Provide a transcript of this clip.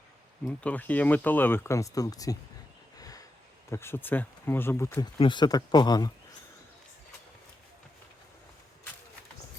Ну, трохи є металевих конструкцій. Так що це може бути не все так погано.